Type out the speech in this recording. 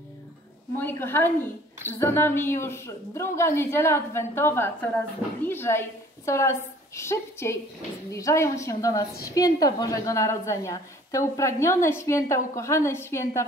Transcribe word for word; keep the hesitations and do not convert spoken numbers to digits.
Moi kochani, za nami już druga niedziela adwentowa, coraz bliżej, coraz szybciej zbliżają się do nas święta Bożego Narodzenia. Te upragnione święta, ukochane święta.